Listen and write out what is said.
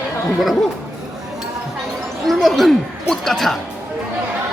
뭐라고? 꿀 먹은 꽃 같아.